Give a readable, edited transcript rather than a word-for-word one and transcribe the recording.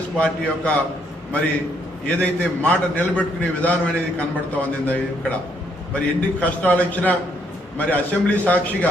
Party యొక్క మరి ఏదైతే మాట నిలబెట్టుకునే విధానం అనేది కనబడుతూ ఉంది ఇక్కడ. మరి ఎన్ని కష్టాలు వచ్చినా మరి అసెంబ్లీ సాక్షిగా.